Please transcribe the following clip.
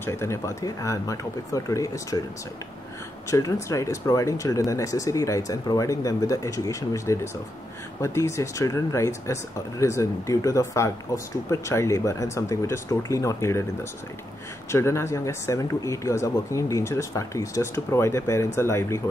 Chaitanya Padhye, and my topic for today is children's right. Children's right is providing children the necessary rights and providing them with the education which they deserve. But these days, children's rights has risen due to the fact of stupid child labor and something which is totally not needed in the society. Children as young as 7 to 8 years are working in dangerous factories just to provide their parents a livelihood.